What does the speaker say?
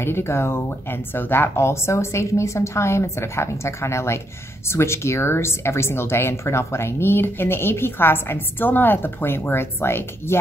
Ready to go. And so that also saved me some time instead of having to kind of like switch gears every single day and print off what I need. In the AP class, I'm still not at the point where it's like, yeah,